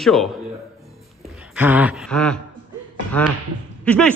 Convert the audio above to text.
Sure? Yeah. Ha, ha, ha. He's missed!